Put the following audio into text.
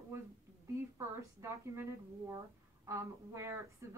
Was the first documented war where civilians.